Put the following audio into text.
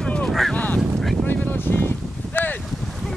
Tak, připravíme další. Teď!